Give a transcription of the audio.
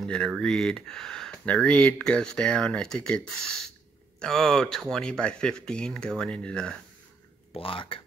Into the reed. And the reed goes down, I think it's, 20 by 15 going into the block.